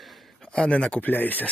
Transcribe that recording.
А не накупляюся.